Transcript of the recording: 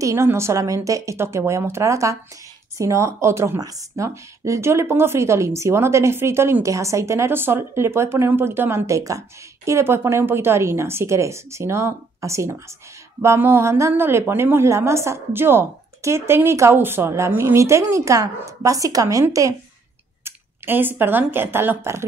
No solamente estos que voy a mostrar acá, sino otros más, ¿no? Yo le pongo Fritolin. Si vos no tenés Fritolin, que es aceite en aerosol, le podés poner un poquito de manteca y le podés poner un poquito de harina, si querés. Si no, así nomás. Vamos andando, le ponemos la masa. Yo, ¿qué técnica uso? Mi técnica, básicamente, es, perdón, que están los perritos.